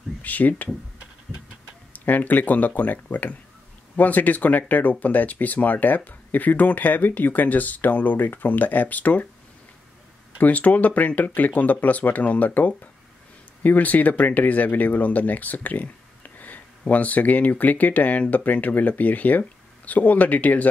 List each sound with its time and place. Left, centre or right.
0.2 s speech: left
1.9 s speech: left
10.4 s speech: left